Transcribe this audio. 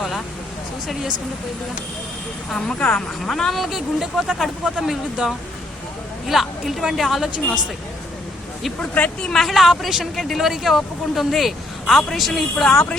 Suicide చేసుకుంటే పోయిందిగా. అమ్మ నాన్నలకి గుండె కోత కడుపు కోత మిగులుద్దాం. ఇలా ఇటువంటి ఆలోచనలు వస్తాయి. ఇప్పుడు ప్రతి మహిళ ఆపరేషన్కే డెలివరీకే ఒప్పుకుంటుంది. ఆపరేషన్ ఇప్పుడు ఆపరేషన్.